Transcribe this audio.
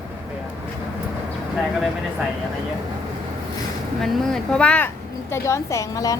แต่ก็เลยไม่ได้ใส่อะไรเยอะ มันมืด เพราะว่ามันจะย้อนแสงมาแล้ว